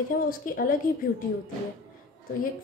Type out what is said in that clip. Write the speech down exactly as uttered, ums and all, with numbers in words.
वो उसकी अलग ही ब्यूटी होती है। तो ये।